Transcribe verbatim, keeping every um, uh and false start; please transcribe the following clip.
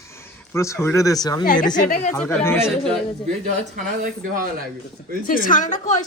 পুরো ছবিটা দিয়েছে, আমি মেরেছি, হালকা ভেঙেছে। ছানা খেতে ভালো লাগে। সেই ছানাটা কই?